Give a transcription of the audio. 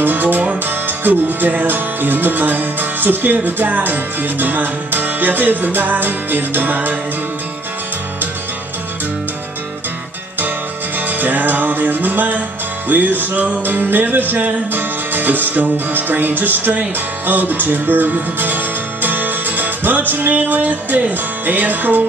Born to go down in the mine, so scared of dying in the mine. Death is a lie in the mine. Down in the mine where sun never shines, the stone strains the strength of the timber, punching in with death and cold.